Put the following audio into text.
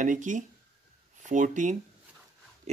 यानी कि 14।